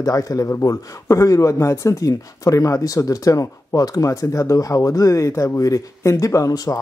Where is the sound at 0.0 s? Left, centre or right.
Left.